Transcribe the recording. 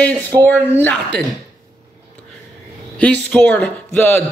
Ain't scored nothing. He scored the